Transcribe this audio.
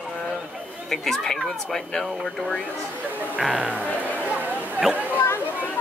You think these penguins might know where Dory is? Nope.